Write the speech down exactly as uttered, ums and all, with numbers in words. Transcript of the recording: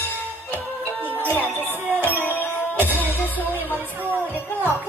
หญิงไม่อยากจะเชื่อเลยผู้ชายเจ้าชู้อย่างมังช่อเนี่ยก็หลอก